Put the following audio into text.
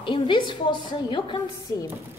In this fossa you can see